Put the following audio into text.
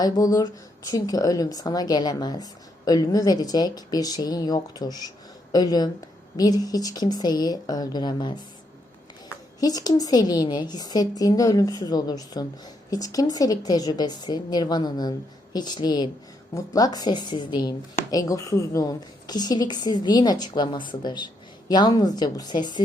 Kaybolur çünkü ölüm sana gelemez. Ölümü verecek bir şeyin yoktur. Ölüm bir hiç kimseyi öldüremez. Hiç kimseliğini hissettiğinde ölümsüz olursun. Hiç kimselik tecrübesi nirvana'nın, hiçliğin, mutlak sessizliğin, egosuzluğun, kişiliksizliğin açıklamasıdır. Yalnızca bu sessiz.